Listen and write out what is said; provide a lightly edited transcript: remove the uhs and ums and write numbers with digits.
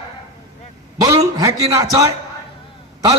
বলুন, হ্যাঁ কি না চায়? তাহলে।